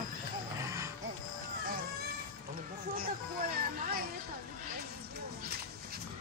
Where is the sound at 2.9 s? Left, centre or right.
Right.